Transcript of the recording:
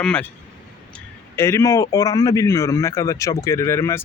Mükemmel. Erime oranını bilmiyorum. Ne kadar çabuk erir erimez.